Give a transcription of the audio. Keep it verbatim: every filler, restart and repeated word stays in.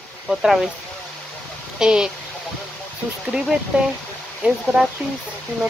Otra vez. Eh, suscríbete, es gratis y no